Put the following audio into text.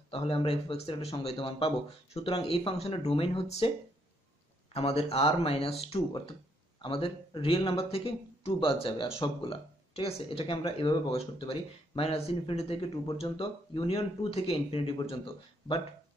তাহলে আমরা F of এক্সের একটা সংজ্ঞায়িত মান পাবো। সুতরাং এই ফাংশনের ডোমেইন হচ্ছে আমাদের আর মাইনাস টু, অর্থাৎ আমাদের রিয়েল নাম্বার থেকে টু বাদ যাবে আর সবগুলা, ঠিক আছে? এটাকে আমরা এভাবে প্রকাশ করতে পারি, মাইনাস ইনফিনিটি থেকে টু পর্যন্ত ইউনিয়ন টু থেকে ইনফিনিটি পর্যন্ত, বাট।